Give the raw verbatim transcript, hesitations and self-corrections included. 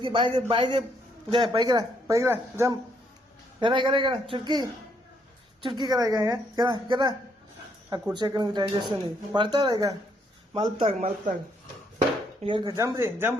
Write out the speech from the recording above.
Bye చెప్పు, bye చెప్పు. జయ, పైకి రా, పైకి రా, జంప్. ఇక్కడ ఇక్కడ ఇక్కడ చుట్కీ చుట్కీ కదా, ఇక ఇక్కడ ఇక్కడ ఆ కుర్చీ ఎక్కడికి ట్రై చేస్తుంది, పడతారా? ఇక మలుపుతాగు, మలుపుతాగు. ఇక జంప్ చేయి, జంప్.